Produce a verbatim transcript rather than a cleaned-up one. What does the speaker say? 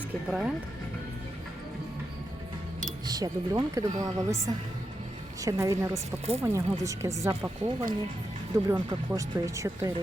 Бренд. Ще дубльонки додавалися. Ще навіть не розпаковані, гудзички запаковані. Дубльонка коштує чотири.